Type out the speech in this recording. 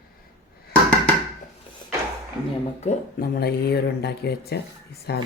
ഇനി നമുക്ക് നമ്മളെ ഈ ഒരു ഉണ്ടാക്കി വെച്ച ഈ സാധനം.